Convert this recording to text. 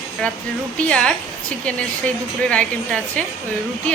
রাত্রে রুটি আর চিকেনের সেই দুপুরের আইটেমটা আছে, ওই রুটি।